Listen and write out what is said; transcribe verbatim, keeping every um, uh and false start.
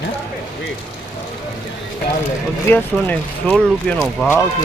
અગિયારસો ને સોળ રૂપિયાનો ભાવ છે.